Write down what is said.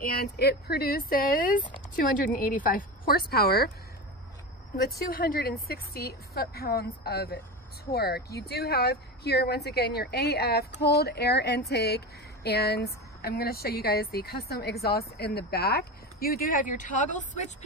And it produces 285 horsepower with 260 foot-pounds of torque. You do have here, once again, your AF cold air intake, and I'm going to show you guys the custom exhaust in the back. You do have your toggle switch.